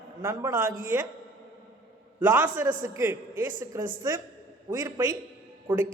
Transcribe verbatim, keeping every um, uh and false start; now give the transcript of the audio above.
நண்பனாகிய லாசரசுக்கு இயேசு கிறிஸ்து உயிர்ப்பை கொடுக்கிறார்.